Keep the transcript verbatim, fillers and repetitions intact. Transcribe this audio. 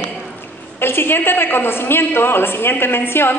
El siguiente reconocimiento o la siguiente mención.